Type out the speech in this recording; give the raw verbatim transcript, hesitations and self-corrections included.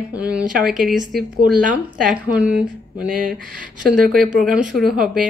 সবাইকে রিসিভ করলাম। তা এখন মানে সুন্দর করে প্রোগ্রাম শুরু হবে।